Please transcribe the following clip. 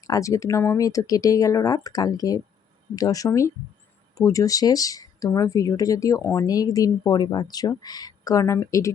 আজকে তো নবমী, তো কেটেই গেল রাত, কালকে দশমী, পুজো শেষ। তোমরা ভিডিওটা যদিও অনেক দিন পরে পাচ্ছ, কারণ আমি এডিট।